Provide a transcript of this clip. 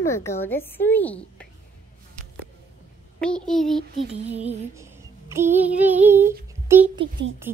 Gonna go to sleep.